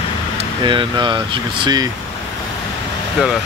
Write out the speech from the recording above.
And as you can see, got a